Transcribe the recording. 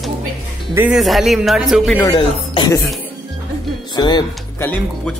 This is Haleem, not soupy noodles. Shoaib, Kaleem को पूछ।